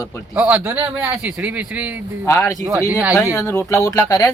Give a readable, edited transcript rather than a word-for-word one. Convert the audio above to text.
પડતી. વાંધો નહીં, અમે આ શીસડી બીસડી હા, શીસડીને ખાઈને અને રોટલા વોટલા કર્યા.